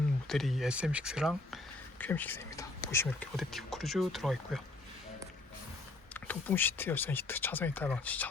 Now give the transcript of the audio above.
모델이 SM6랑 QM6입니다. 보시면 이렇게 adaptive cruise 들어가 있고요. 통풍 시트, 열선 시트, 차선 이탈 방지,